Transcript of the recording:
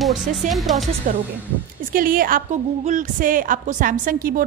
से same process करोगे। इसके लिए आपको गूगल से आपको सैमसंग कीबोर्ड।